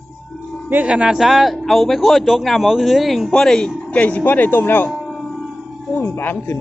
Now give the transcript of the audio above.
นี่ขนาดซะเอาไมโครจกน้ำออกคือเองพอได้ใกล้สิพอได้ต้มแล้ว อุ้ยปลามันขึ้น